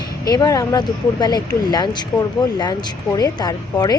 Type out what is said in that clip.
এবার আমরা দুপুরবেলা একটু লাঞ্চ করব। লাঞ্চ করে তারপরে।